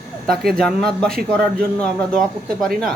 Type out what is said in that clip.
তাকে জান্নাতবাসী করার জন্য আমরা দোয়া করতে পারি না?